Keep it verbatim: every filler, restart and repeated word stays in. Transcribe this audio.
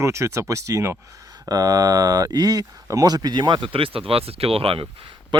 Кручується постійно. Е, і може підіймати триста двадцять кілограмів.